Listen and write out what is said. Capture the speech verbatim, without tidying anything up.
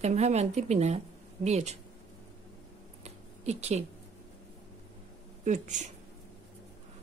Hemen dibine bir, iki, üç,